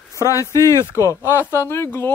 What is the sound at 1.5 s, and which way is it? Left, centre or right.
Speech, left.